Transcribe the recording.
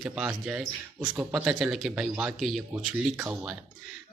के पास जाए, उसको पता चले कि भाई वाकई ये कुछ लिखा हुआ है।